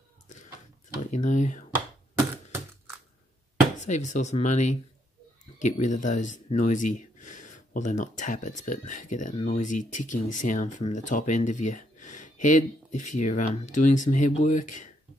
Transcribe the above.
To let you know, save yourself some money, get rid of those noisy, well, they're not tappets, but get that noisy ticking sound from the top end of your head if you're doing some head work.